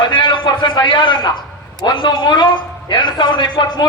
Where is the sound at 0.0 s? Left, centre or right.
Left.